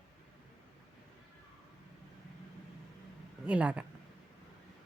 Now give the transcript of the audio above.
ఇలాగా.